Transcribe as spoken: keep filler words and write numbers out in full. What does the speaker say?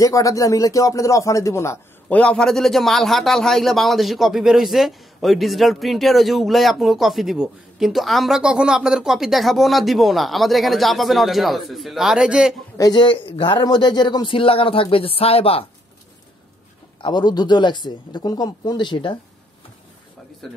যে কয়টা দিলাম এগুলো কেউ আপনাদের অফারে দিব না। ওই অফারে দিলে যে মালহা টালহা এগুলো বাংলাদেশি কপি বের হয়েছে, ওই ডিজিটাল প্রিন্টের ওই যে ওগুলাই আপনাকে কপি দিব, কিন্তু আমরা কখনো আপনাদের কপি দেখাবো না, দিব না। আমাদের এখানে যা পাবেন অরিজিনাল। আর এই যে এই যে ঘাড়ের মধ্যে যেরকম সিল লাগানো থাকবে, যে সাহেবা, আবার উদ্ধতেও লাগছে। এটা কোন কোন দেশে? এটা?